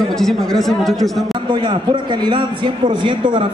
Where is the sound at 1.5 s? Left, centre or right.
Right.